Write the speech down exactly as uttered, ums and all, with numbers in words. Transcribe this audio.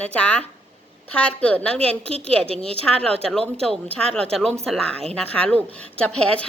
นะจ๊ะ ถ้าเกิดนักเรียนขี้เกียจอย่างนี้ชาติเราจะล่มจม ชาติเราจะล่มสลายนะคะ ลูกจะแพ้